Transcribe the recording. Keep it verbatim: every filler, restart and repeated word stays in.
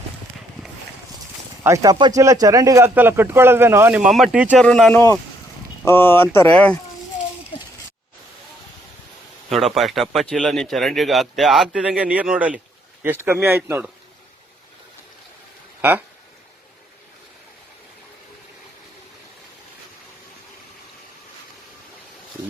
ಅಷ್ಟಪ್ಪ ಚೀಲ ಚರಂಡಿಗೆ ಆಗ್ತಲ್ಲ, ಕಟ್ಕೊಳ್ಳಲ್ವೇನೋ? ನಿಮ್ಮಮ್ಮ ಟೀಚರು ನಾನು ಆ, ಅಂತಾರೆ. ನೋಡಪ್ಪ, ಅಷ್ಟಪ್ಪ ಚೀಲ ನೀ ಚರಂಡಿಗೆ ಹಾಕ್ತೆ, ಆಗ್ತಿದಂಗೆ ನೀರು ನೋಡಲಿ ಎಷ್ಟು ಕಮ್ಮಿ ಆಯ್ತು ನೋಡು. ಹಾ.